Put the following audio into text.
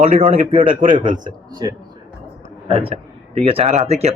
Already অনেকে pre order করে ফেলছে। আচ্ছা ঠিক আছে, আর হাতে কি?